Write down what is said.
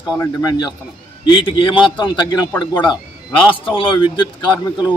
కావాలని డిమాండ్ చేస్తున్నాం. వీటికి ఏమాత్రం తగ్గినప్పటికి కూడా రాష్ట్రంలో విద్యుత్ కార్మికులు.